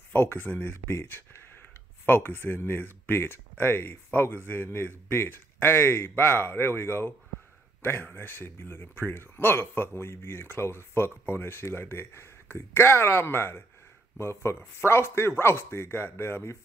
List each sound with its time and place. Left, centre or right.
0.1 s speech: left